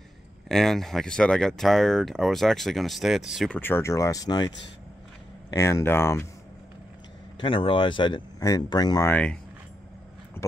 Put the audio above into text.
And like I said, I got tired. I was actually going to stay at the supercharger last night, and kind of realized I didn't bring my